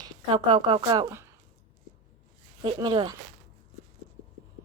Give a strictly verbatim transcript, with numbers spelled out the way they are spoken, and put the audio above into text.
เก้าเก้าเก้าเก้า เฮ้ย ไม่ด้วย